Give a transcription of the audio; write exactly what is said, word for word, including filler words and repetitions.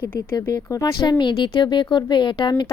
দ্বিতীয় বিয়ে করছে। আমার স্বামী দ্বিতীয় বিয়ে করবে এটা আমি।